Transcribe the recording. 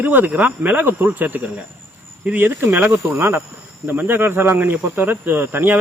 20 gram மிளகுத்தூள் சேர்த்துக்கிறோங்க. இது எதுக்கு மிளகுத்தூள்னா, இந்த மஞ்சள் கரிசலாங்கண்ணியை பொறுத்தவரை தனியாகவே.